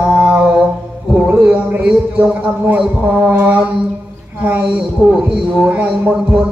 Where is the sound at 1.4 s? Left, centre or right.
Centre.